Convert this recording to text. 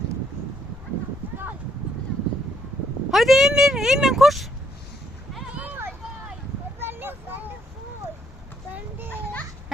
Hadi Emir, Eymen koş. Ben de.